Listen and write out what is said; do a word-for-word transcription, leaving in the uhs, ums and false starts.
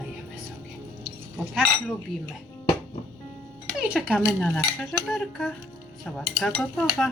Dajemy sobie, bo tak lubimy. No i czekamy na nasze żeberka. Sałatka gotowa.